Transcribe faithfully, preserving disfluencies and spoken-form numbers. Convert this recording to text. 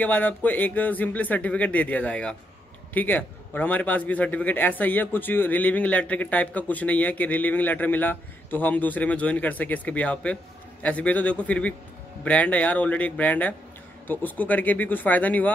के बाद आपको एक सिंपली सर्टिफिकेट दे दिया जाएगा, ठीक है। और हमारे पास भी सर्टिफिकेट ऐसा ही है, कुछ रिलीविंग लेटर के टाइप का कुछ नहीं है कि रिलीविंग लेटर मिला तो हम दूसरे में ज्वाइन कर सके इसके बिहाफ पे। S B I तो देखो फिर भी ब्रांड है यार, ऑलरेडी एक ब्रांड है, तो उसको करके भी कुछ फ़ायदा नहीं हुआ।